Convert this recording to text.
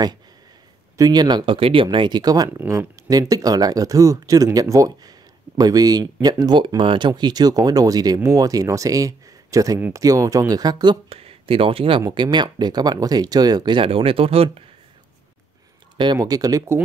Tuy nhiên là ở cái điểm này thì các bạn nên tích ở lại ở thư chứ đừng nhận vội. Bởi vì nhận vội mà trong khi chưa có cái đồ gì để mua thì nó sẽ trở thành mục tiêu cho người khác cướp. Thì đó chính là một cái mẹo để các bạn có thể chơi ở cái giải đấu này tốt hơn. Đây là một cái clip cũ.